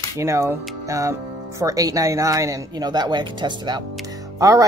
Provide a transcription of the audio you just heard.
you know, for $8.99, and, you know, that way I could test it out. All right.